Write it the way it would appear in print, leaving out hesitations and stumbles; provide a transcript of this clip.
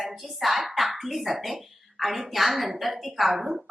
साय टाकली जाते आणि त्यानंतर ती काढून.